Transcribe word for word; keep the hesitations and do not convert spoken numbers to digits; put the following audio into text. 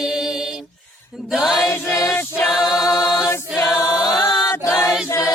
Дай же щастя, дай же.